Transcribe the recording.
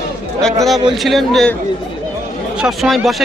এক দাদা বলছিলেন যে সবসময় বসে।